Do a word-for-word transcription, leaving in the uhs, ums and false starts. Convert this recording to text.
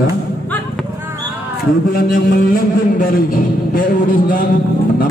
Pukulan yang melengkung dari P U Risdan.